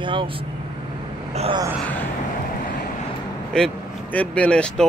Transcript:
House. It been in storage.